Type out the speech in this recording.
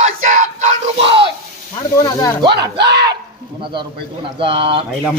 651 रुपये. 2000. 2000, 2000 रुपये, 2000.